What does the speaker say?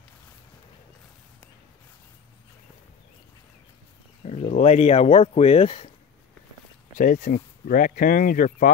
There's a lady I work with said some raccoons or